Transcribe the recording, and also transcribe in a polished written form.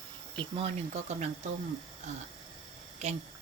อีกหม้อหนึ่งก็กำลังต้ม แกง